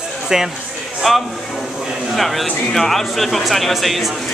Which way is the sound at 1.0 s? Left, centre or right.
Centre.